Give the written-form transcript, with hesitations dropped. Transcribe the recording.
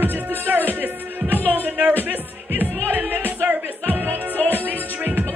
Just deserve this. No longer nervous. It's more than lip service. I walk, talk, then drink.